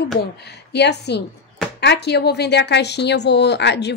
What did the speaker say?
Bom. E assim, aqui eu vou vender a caixinha, eu vou